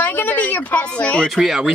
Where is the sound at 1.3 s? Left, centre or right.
Centre.